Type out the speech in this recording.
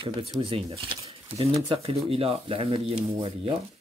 زينب. إذا ننتقل إلى العملية الموالية.